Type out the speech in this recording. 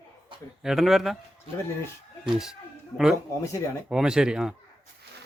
ഏട്ടന്റെ പേരെന്താ? എന്റെ പേര് നിനീഷ്. നിനീഷ്. ഓമശ്ശേരിയാണ്. ഓമശ്ശേരി. ആ.